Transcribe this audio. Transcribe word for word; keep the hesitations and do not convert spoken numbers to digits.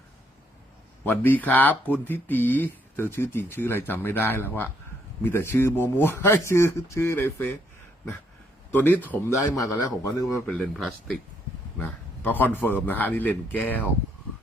สวัสดีครับ คุณทิตีเธอชื่อจริงชื่ออะไรจำไม่ได้แล้วว่ามีแต่ชื่อมัวๆ ชื่อชื่อในเฟซนะตัวนี้ผมได้มาตอนแรกผมก็นึกว่าเป็นเลนส์พลาสติกนะก็ confirm นะฮะอันนี้เลนส์แก้ว